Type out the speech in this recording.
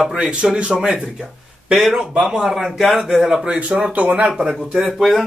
Proyección isométrica. Pero vamos a arrancar desde la proyección ortogonal para que ustedes puedan.